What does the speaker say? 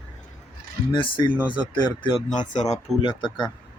Не сильно затертий, одна царапуля така.